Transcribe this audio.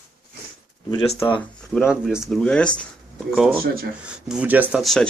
20, która? 22 jest? Około? 23. 23.